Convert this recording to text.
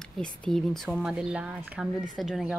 estivi, insomma, del cambio di stagione che ha.